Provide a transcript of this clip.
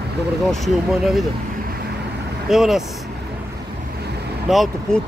Dobrodošli u moj novi video. Evo nas na autoputu.